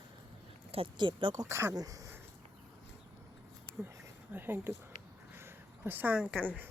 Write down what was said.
กัดเจ็บแล้วก็คัน ให้ดู เขาสร้างกัน